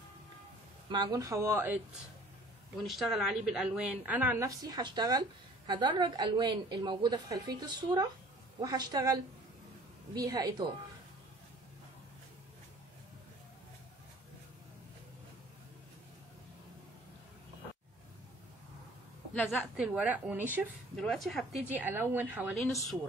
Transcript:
معجون حوائط ونشتغل عليه بالألوان. أنا عن نفسي هدرج ألوان الموجودة في خلفية الصورة وهشتغل بيها إطار. لزقت الورق ونشف. دلوقتي هبتدي الون حوالين الصورة.